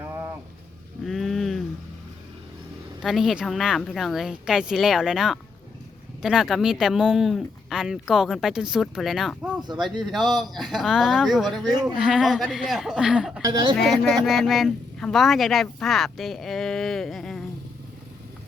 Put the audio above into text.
น้อง ตอนนี้เฮ็ดห้องน้ำพี่น้องเอ้ยใกล้สิแล้วแล้วเนาะ แต่น่ะก็มีแต่มุงอันก่อขึ้นไปจนสุดพุ่นเลยเนาะ สบายดีพี่น้อง อ้าว พอน้องวิวพอน้องวิวพอกันอีกแล้ว แม่นแม่นแม่นแม่นทำบ่อยากได้ภาพเด้เออเออเออ